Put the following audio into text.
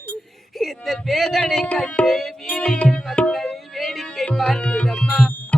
இந்த வேதனை கண்டு வீதியில் மக்கள் வேடிக்கை பார்க்குதம்மா.